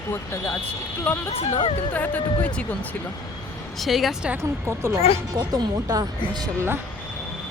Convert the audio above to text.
একটা গাছ একটু লম্বা ছিল, কিন্তু এতটুকুই চিকন ছিল। সেই গাছটা এখন কত লম্বা, কত মোটা, মাশাআল্লাহ।